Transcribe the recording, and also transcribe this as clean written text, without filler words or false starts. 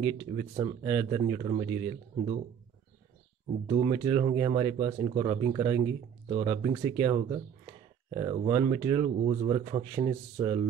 It with some another neutral material. दो material होंगे हमारे पास, इनको रबिंग कराएंगे तो रबिंग से क्या होगा, one material whose work function is